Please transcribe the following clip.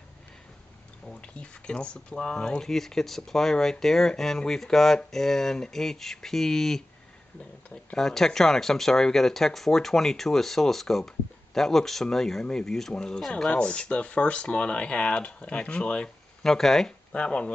Old Heathkit supply. An old Heathkit supply right there. And we've got an HP Tektronix, I'm sorry. We got a Tech 422 oscilloscope. That looks familiar. I may have used one of those in college. That's the first one I had, actually. Okay. That one